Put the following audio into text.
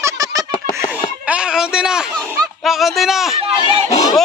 Ah, kaunti na. Ah, kaunti na.